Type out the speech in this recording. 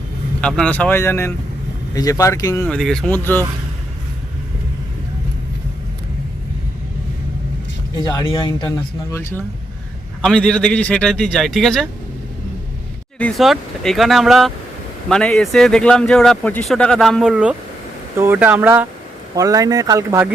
আপনারা সবাই জানেন। এই যে পার্কিং, ওইদিকে সমুদ্র, এই যে আরিয়া ইন্টারন্যাশনাল বলছিলাম, আমি যেটা দেখেছি সেটাতেই যাই, ঠিক আছে। রিসর্ট, এখানে আমরা মানে এসে দেখলাম যে ওরা 2500 টাকা দাম বললো, তো ওটা আমরা অনলাইনে কালকে ভাগ্য।